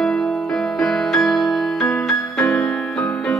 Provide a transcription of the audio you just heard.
(no speech)